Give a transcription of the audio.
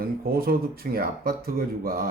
고소득층의 아파트 거주가